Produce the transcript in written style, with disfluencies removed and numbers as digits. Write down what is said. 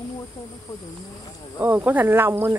Ồ, có thanh long.